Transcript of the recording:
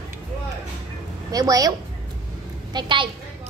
Béo béo, cay cay.